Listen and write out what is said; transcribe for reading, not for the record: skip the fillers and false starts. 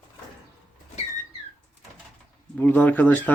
Burada arkadaşlar.